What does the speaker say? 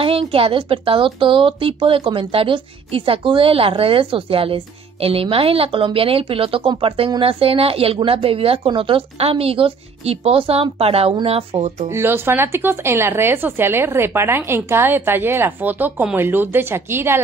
Que ha despertado todo tipo de comentarios y sacude las redes sociales. En la imagen, la colombiana y el piloto comparten una cena y algunas bebidas con otros amigos y posan para una foto. Los fanáticos en las redes sociales reparan en cada detalle de la foto, como el look de Shakira,